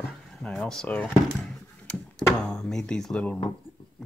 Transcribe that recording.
And I also made these little